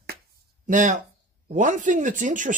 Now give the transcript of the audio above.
Now, one thing that's interesting.